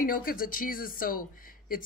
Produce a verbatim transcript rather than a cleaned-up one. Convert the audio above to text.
I know, because the cheese is so, it's